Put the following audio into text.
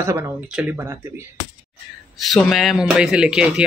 सा बनाऊंगी, चलिए बनाते भी। मैं मुंबई से लेके आई थी।